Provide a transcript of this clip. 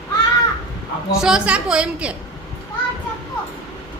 Sauce આપો એમ કે.